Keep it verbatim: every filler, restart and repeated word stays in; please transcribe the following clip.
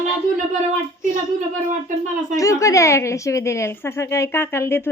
मला धुणं बरं वाटत, तिला धुणं बरं वाटतं आणि मला स्वयंपाक तू कधी ऐकले शिवी दिलेलं? सकाळी काकाला देत.